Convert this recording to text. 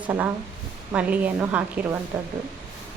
ಸಲ ಮಲ್ಲಿಗೆಯನ್ನು ಹಾಕಿರುವಂಥದ್ದು.